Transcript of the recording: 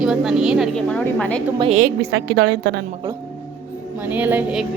ಇವತ್ತು ನಾನು ಏನು ಅಡುಗೆ ನೋಡಿ, ಮನೆ ತುಂಬ ಹೇಗೆ ಬಿಸಾಕಿದ್ದಾಳೆ ಅಂತ ನನ್ನ ಮಗಳು. ಮನೆಯೆಲ್ಲ ಹೇಗೆ.